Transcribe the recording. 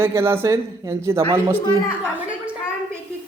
केला असेल यांची धमाल मस्ती. तुम्हाला असे छानपैकी.